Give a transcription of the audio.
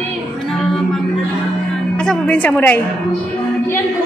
Asa probinsya mo, day? Yan.